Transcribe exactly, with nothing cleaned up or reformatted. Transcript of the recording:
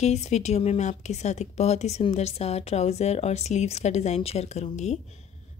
कि इस वीडियो में मैं आपके साथ एक बहुत ही सुंदर सा ट्राउज़र और स्लीव्स का डिज़ाइन शेयर करूंगी।